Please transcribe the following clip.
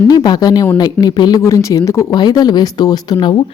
అన్నీ బాగానే ఉన్నాయి. నీ పెళ్లి గురించి ఎందుకు వాయిదాలు వేస్తూ వస్తున్నావు?